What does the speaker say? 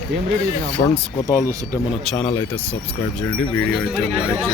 Friends, కొత్త వాళ్ళు చూస్తుంటే మన ఛానల్ అయితే సబ్స్క్రైబ్ చేయండి, వీడియో అయితే లైక్.